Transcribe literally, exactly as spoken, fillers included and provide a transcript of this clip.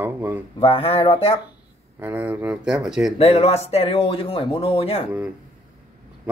Vâng. Và hai loa tép. Hai loa tép ở trên. Đây là loa stereo chứ không phải mono nhá. Ừ.